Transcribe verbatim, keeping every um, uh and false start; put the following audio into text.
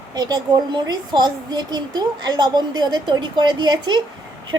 এটা গোলমরিচ সস দিয়ে কিন্তু আর লবণ দিয়ে ওদের তৈরি করে দিয়েছি।